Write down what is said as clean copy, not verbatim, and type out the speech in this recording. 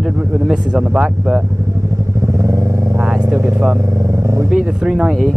With the misses on the back, but it's still good fun. We beat the 390.